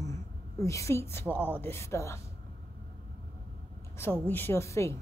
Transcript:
receipts for all this stuff. So we shall see.